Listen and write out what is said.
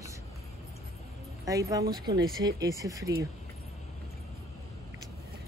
Ahí vamos con ese frío.